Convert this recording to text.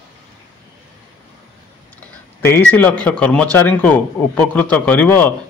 23 ଲକ୍ଷ କର୍ମଚାରୀଙ୍କୁ ଉପକୃତ କରିବ।